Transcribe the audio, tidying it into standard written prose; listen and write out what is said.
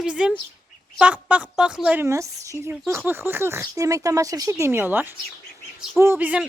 Bizim bak bak baklarımız. Çünkü vık vık vık vık demekten başka bir şey demiyorlar. Bu bizim.